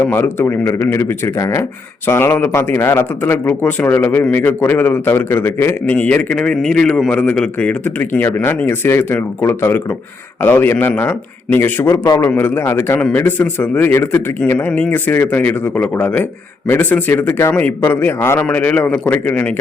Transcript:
மருத்துவ நிபுணர்கள் நிரூபிச்சிருக்காங்க. ஸோ அதனால் வந்து பார்த்தீங்கன்னா ரத்தத்தில் குளுக்கோஸினோட அளவு மிக குறைவதை வந்து தவிர்க்கிறதுக்கு நீங்கள் ஏற்கனவே நீரிழிவு மருந்துகளுக்கு எடுத்துட்டு இருக்கீங்க அப்படின்னா நீங்கள் சீரகத்தின் உட்கொள்ள தவிர்க்கணும். அதாவது என்னன்னா, நீங்கள் சுகர் ப்ராப்ளம் இருந்து அதுக்கான மெடிசின்ஸ் வந்து எடுத்துட்டு இருக்கீங்கன்னா நீங்கள் சீரகத்தை எடுத்துக்கொள்ளக்கூடாது. மெடிசின்ஸ் எடுத்துக்காம இப்போ இருந்தே ஆரம்ப நிலையில் வந்து குறைக்கணும்னு நினைக்கிற.